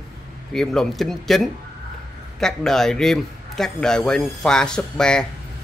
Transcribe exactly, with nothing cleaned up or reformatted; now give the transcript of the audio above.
Dream lùm chín chín, các đời Dream, các đời Quay Pha Super.